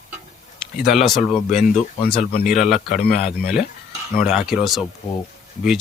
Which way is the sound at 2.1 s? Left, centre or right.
Left.